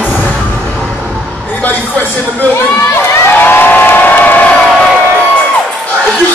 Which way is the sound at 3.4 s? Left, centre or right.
Left.